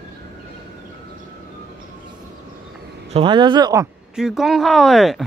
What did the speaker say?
首发就是哇，莒光号哎。